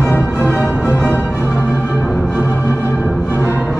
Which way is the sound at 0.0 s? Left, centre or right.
Left.